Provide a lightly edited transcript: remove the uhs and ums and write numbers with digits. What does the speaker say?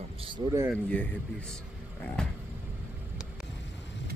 Slow down, you hippies. Ah.